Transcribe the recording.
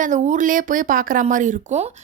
அந்த ஊர்லேயே போய் பார்க்குற மாதிரி இருக்கும்.